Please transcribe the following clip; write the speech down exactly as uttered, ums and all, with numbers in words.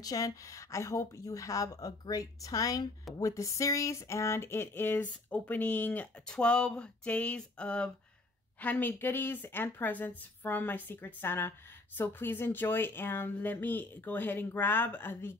I hope you have a great time with the series, and it is opening twelve days of handmade goodies and presents from my Secret Santa. So please enjoy, and let me go ahead and grab the